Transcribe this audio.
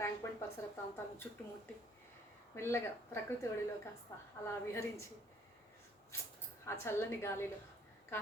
Tank bund పరిసర ప్రాంతాలను చుట్టుముట్టి మెల్లగా ప్రకృతి ఒడిలో కాస్త అలా విహరించి ఆ చల్లని గాలిలో.